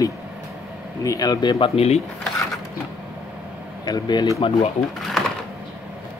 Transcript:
Ini LB 4 mili, LB52U.